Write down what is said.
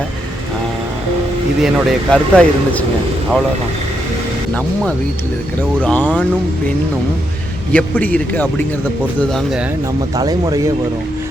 இது என்னுடைய கருத்தாக இருந்துச்சுங்க, அவ்வளோதான். நம்ம வீட்டில் இருக்கிற ஒரு ஆணும் பெண்ணும் எப்படி இருக்குது அப்படிங்கிறத பொறுத்து தாங்க நம்ம தலைமுறையே வரும்.